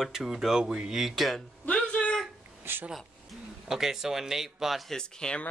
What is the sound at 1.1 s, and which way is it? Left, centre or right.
Speech, centre.